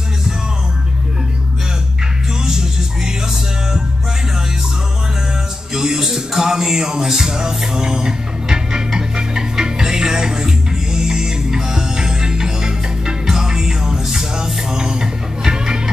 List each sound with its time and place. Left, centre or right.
5.7 s music: centre